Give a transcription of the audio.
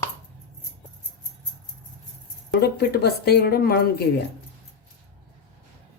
एवढं पीठ बसतं एवढं मळून घेऊया.